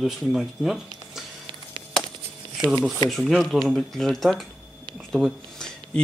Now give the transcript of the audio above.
Буду снимать гнет. Еще забыл сказать, что гнет должен быть лежать так, чтобы и